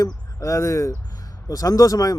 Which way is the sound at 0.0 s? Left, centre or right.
Left.